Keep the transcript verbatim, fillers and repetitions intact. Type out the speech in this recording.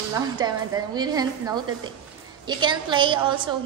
Long time, and then we didn't know that they, you can play also.